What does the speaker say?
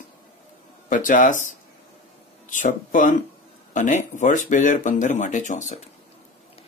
50, 56 અને વર્ષ 2015 માટે 64.